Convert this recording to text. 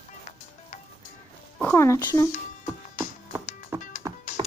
Konačno.